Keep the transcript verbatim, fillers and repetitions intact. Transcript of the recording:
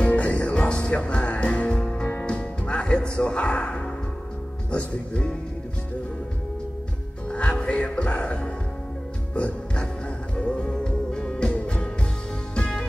You lost your mind. My head's so hard, must be made of stone. I pay in blood, but not my own.